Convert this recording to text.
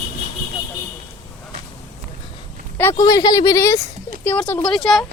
এটা কুমিরখালী ব্রিজ, দেখতে পাচ্ছেন বরিশাল।